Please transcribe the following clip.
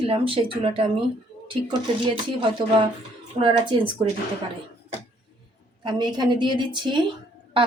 সেই চুলাটা আমি ঠিক করতে দিয়েছি, হয়তোবা ওনারা চেঞ্জ করে দিতে পারে। আমি এখানে দিয়ে দিচ্ছি।